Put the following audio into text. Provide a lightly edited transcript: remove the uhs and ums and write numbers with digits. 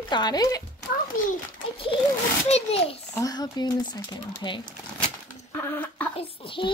Got it? Mommy, I can't open this. I'll help you in a second, okay? It's